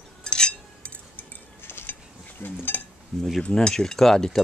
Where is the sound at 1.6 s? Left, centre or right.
Left.